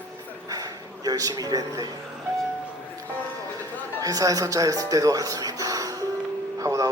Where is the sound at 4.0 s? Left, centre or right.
Right.